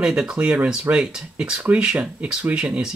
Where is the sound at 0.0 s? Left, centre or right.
Centre.